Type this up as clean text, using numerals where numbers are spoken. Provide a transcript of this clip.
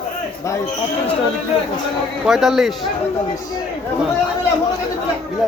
ভাই 45 টাকা বিক্রি করতেছি। 45। 45।